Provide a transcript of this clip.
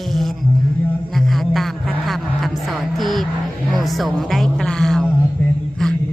น นะคะ ตามพระธรรมคำสอนที่หมู่สงฆ์ได้กล่าว ค่ะ